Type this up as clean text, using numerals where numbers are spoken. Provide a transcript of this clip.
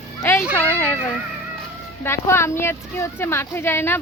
এই সবাই হ্যাঁ বল। দেখো আমি আজকে হচ্ছে মাঠে যাই না।